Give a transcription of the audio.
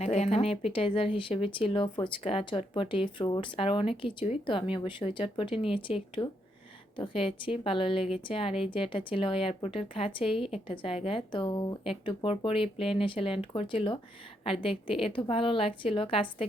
তো এখানে অ্যাপিটাইজার হিসেবে ছিল ফুচকা, চটপটি, ফ্রুটস আর অনেক কিছুই। তো আমি অবশ্যই চটপটি নিয়েছি একটু, তো খেয়েছি, ভালো লেগেছে। আর এই যে এটা ছিল এয়ারপোর্টের কাছেই একটা জায়গায়, তো একটু পরপরই প্লেন এসে ল্যান্ড করছিল আর দেখতে এত ভালো লাগছিল কাছ থেকে।